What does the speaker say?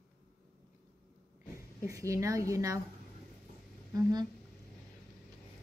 If you know, you know.